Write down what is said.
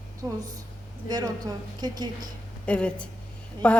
Tuz, dereotu, kekik. Evet.